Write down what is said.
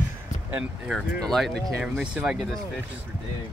And here, the light in the camera. Let me see if I can get this fish in for dig.